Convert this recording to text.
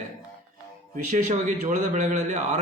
ವಿಶೇಷವಾಗಿ ಜೋಳದ ಬೆಳೆಗಳಲ್ಲಿ.